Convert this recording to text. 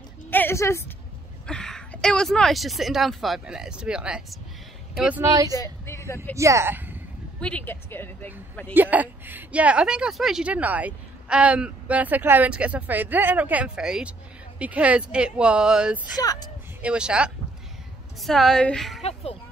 It's just, it was nice just sitting down for 5 minutes, to be honest. It was nice. Needed a picture. Yeah. We didn't get to get anything ready. Yeah. Though. Yeah, I think I spoke to you, didn't I? When I said Claire went to get some food. They didn't end up getting food because it was shut. It was shut. So helpful.